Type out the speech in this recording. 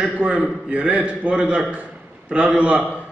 Očekujem je red, poredak, pravila.